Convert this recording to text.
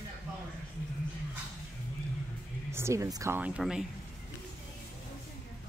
Steven's calling for me.